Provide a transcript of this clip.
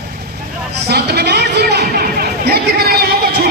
7 में सीधा ये कितने लोगों को।